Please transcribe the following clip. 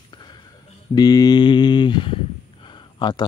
Di atas.